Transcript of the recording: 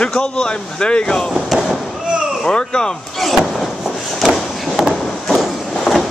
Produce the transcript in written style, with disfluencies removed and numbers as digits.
Too cold. There you go. Work 'em.